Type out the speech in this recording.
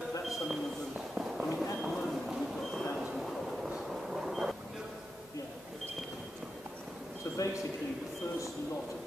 That's something that I mean, at the moment we've got 1,000 copies. Yeah. So basically, the first lot of